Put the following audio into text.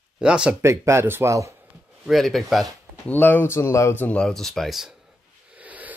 That's a big bed as well. Really big bed. Loads and loads and loads of space.